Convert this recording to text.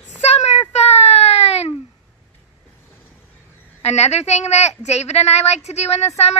Summer fun! Another thing that David and I like to do in the summer